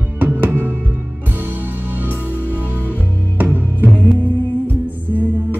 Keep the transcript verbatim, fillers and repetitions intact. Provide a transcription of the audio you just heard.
¿Quién será?